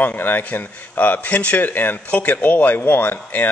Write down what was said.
And I can pinch it and poke it all I want,